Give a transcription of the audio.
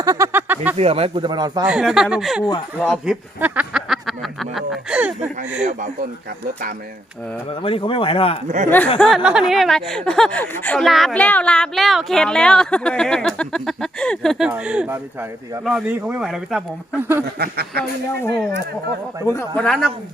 มีเสื้อไหมกูจะมานอนเฝ้า แล้วแต่อารมณ์กูอ่ะ รอเอาคลิป เมื่อครั้งที่แล้วบ่าวต้นขับรถตามเลยนะ เออ วันนี้เขาไม่ไหวแล้วอ่ะ รอบนี้ไม่ไหวลาบแล้วลาบแล้วเข็ดแล้ว เมื่อยแห้ง บ้านพี่ชัยครับพี่ครับ รอบนี้เขาไม่ไหวแล้วพี่ตั้มผมรอบที่แล้วโอ้โห มึงวันนั้นนะ